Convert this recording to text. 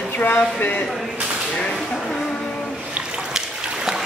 Drop it. Here it comes.